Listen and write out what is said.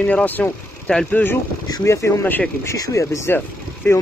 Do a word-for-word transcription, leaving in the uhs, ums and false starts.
Génération تاع البوجو شوية فيهم مشاكل، ماشي شوية، بزاف فيهم.